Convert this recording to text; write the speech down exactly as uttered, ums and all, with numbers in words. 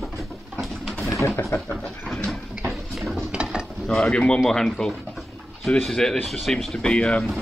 Right, I'll give him one more handful. So this is it. This just seems to be um,